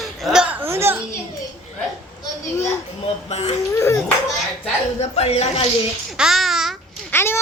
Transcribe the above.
तुझं पडला खाली. हा आणि.